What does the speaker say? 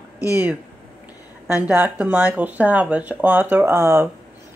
Eve, and Dr. Michael Savage, author of